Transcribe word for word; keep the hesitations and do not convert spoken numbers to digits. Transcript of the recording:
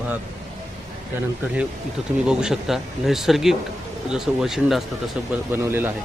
भाग. त्यानंतर हे इथं तुम्ही बघू शकता, नैसर्गिक जसं वशिंड असतं तसं ब बनवलेलं आहे.